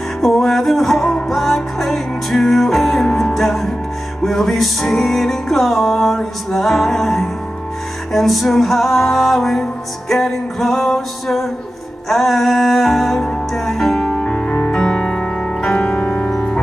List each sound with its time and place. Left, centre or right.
0.2 s music: centre
16.3 s music: centre